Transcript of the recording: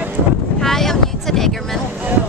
Hi, I'm Jutta Degerman.